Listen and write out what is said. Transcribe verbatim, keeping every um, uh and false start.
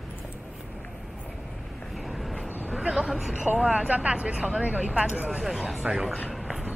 这楼很普通啊，像大学城的那种一般的宿舍一样。那有可能。